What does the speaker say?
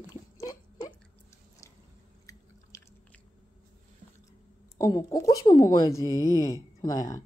어머, 꼭꼭 씹어 먹어야지, 도나야.